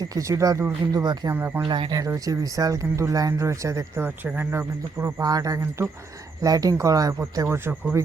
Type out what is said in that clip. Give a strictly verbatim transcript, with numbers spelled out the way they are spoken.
কিছুটা দূর কিন্তু বাকি, আমরা এখন লাইনে রয়েছে, বিশাল কিন্তু লাইন রয়েছে দেখতে পাচ্ছ। এখানটাও কিন্তু পুরো পাহাড়টা কিন্তু লাইটিং করা হয় প্রত্যেক বছর, খুবই।